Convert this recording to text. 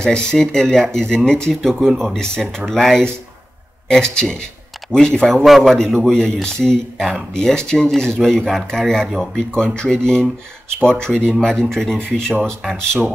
As I said earlier, is the native token of the centralized exchange, which if I hover over the logo here, you see the exchange. This is where you can carry out your Bitcoin trading, spot trading, margin trading, futures, and so